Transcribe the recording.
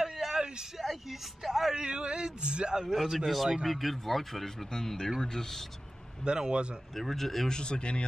I was like, this would be good vlog footage, but then they were just. Then it wasn't. They were just. It was just like any